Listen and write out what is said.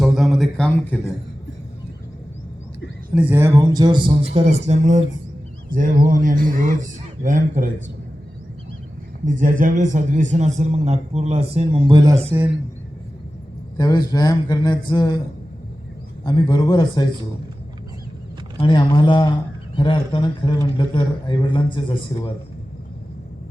14मध्ये काम केलं आणि जयाभाऊंच्यावर संस्कार असल्यामुळं जयाभाऊ आणि आम्ही रोज व्यायाम करायचो. आणि ज्या ज्या वेळेस अधिवेशन असेल, मग नागपूरला असेल, मुंबईला असेल, त्यावेळेस व्यायाम करण्याचं आम्ही बरोबर असायचो. आणि आम्हाला खऱ्या अर्थानं खरं म्हटलं तर आईवडिलांचेच आशीर्वाद.